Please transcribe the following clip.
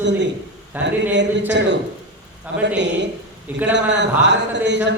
తండ్రి నేర్పించడు. కాబట్టి ఇక్కడ మన భారతదేశంలో.